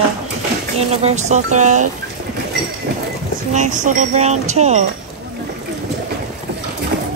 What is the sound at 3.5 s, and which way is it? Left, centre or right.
Speech, right.